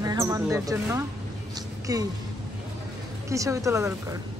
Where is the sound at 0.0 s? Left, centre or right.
Centre.